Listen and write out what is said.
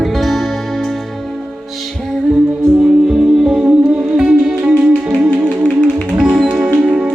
ฉัน